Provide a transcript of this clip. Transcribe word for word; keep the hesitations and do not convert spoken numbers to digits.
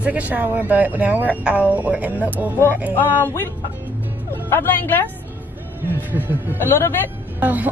Took a shower, but now we're out. We're in the Uber. Well, um, we habla inglés? A little bit. Oh.